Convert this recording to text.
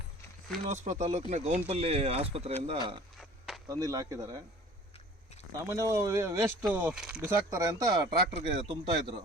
ಶ್ರೀನಿವಾಸಪುರ ತಾಲೂಕಿನ ಗೌನಿಪಲ್ಲಿ ಆಸ್ಪತ್ರೆಯಿಂದ ತಂದಿಲ್ಲಿ ಹಾಕಿದ್ದಾರೆ. ಸಾಮಾನ್ಯವಾಗಿ ವೇಸ್ಟು ಬಿಸಾಕ್ತಾರೆ ಅಂತ ಟ್ರ್ಯಾಕ್ಟರ್ಗೆ ತುಂಬ್ತಾ ಇದ್ರು.